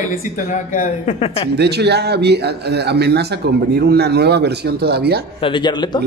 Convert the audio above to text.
Bailecito, ¿no? Acá de... Sí, de hecho ya amenaza con venir una nueva versión todavía. ¿La de Jared Leto?